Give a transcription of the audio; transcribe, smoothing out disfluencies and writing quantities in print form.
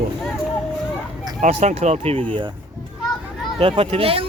Aslan Kral TV diye. Ver patini.